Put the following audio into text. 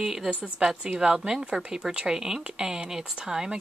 This is Betsy Veldman for Papertrey Ink, and it's time